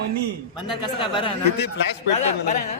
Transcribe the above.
मंदार, कसं काय, बरं आहे ना? किती फ्लॅश पेटतो. बरं आहे ना?